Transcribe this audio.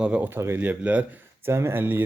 Əlavə otaq eləyə bilər. Cəmi 57.